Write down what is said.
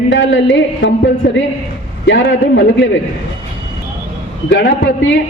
ಪೆಂಡಾಲಲ್ಲಿ compulsory ಯಾರಾದ್ರೂ ಮಲಗಲೇಬೇಕು. ಗಣಪತಿ.